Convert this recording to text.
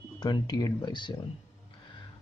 28 by 7.